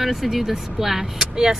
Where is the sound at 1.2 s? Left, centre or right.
Centre.